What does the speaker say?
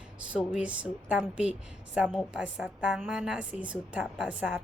suvissutampi samupassataṃ manasi suddhapasādaṃ.